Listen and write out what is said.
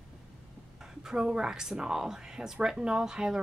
Proraxanol has retinol,